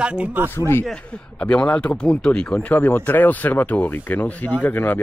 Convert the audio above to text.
Punto su lì, abbiamo un altro punto lì, con ciò abbiamo tre osservatori, che non si dica che non abbiamo.